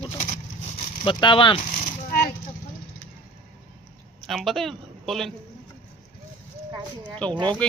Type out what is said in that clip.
બતાવ આમ આમ બતાવ ખોલીને. તો વ્લોગિંગ.